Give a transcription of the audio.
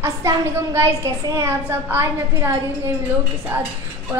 अस्सलाम वालेकुम गाइस, कैसे हैं आप सब। आज मैं फिर आ गई हूँ नए व्लॉग के साथ और।